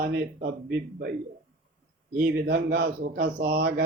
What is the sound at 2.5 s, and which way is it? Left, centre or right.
A man's voice, right.